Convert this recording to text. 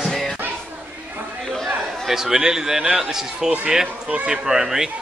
Okay, so we're nearly there now. This is fourth year primary.